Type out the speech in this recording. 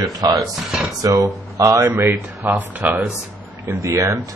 Your tiles. So I made half tiles in the end.